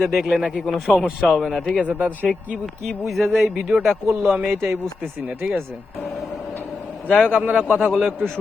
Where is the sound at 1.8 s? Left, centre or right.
Right.